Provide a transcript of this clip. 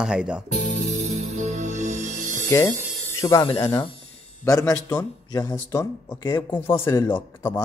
هيدا. Okay، شو بعمل أنا؟ برمجتن، جهزتن، okay، بكون فاصل ال lock طبعا.